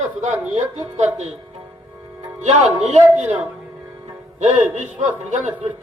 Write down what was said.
सुद्धा नियतीच करते. या नियतीनं हे विश्व सृजन सृष्टी.